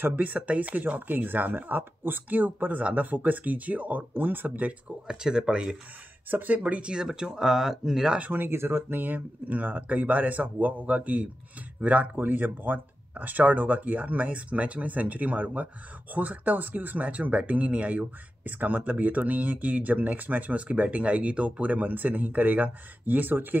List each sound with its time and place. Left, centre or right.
0.0 s speech: right
5.0 s speech: centre
6.3 s speech: right; by 8.2 s centre
8.2 s speech: right